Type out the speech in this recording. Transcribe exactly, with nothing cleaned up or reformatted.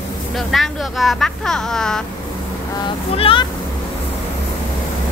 Được đang được uh, bác thợ uh, phun lót.